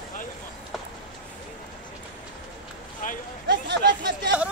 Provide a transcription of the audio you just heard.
اسحب اسحب.